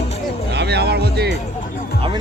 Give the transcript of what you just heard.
আমি আবার বলছি, আমি।